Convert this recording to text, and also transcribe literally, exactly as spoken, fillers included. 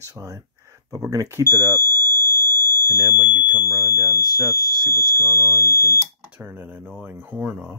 It's fine. But we're gonna keep it up. And then when you come running down the steps to see what's going on, you can turn that annoying horn off.